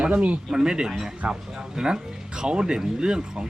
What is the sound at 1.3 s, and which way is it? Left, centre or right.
Speech, right.